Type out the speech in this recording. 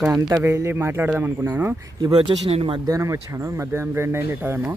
ఇక్కడ అంతా వెళ్ళి మాట్లాడదాం అనుకున్నాను. ఇప్పుడు వచ్చేసి నేను మధ్యాహ్నం వచ్చాను. మధ్యాహ్నం 2 అయింది టైము.